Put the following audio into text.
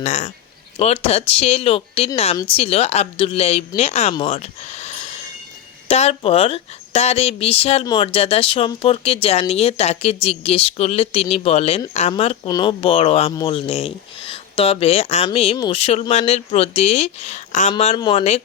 না। অর্থাৎ সেই লোকটির নাম ছিল আবদুল্লাহ ইবনে আমর। তারপর তার এই বিশাল মর্যাদা সম্পর্কে জানিয়ে তাকে জিজ্ঞেস করলে তিনি বলেন, আমার কোনো বড় আমল নেই, তবে আমি মুসলমানের প্রতি আমার মনে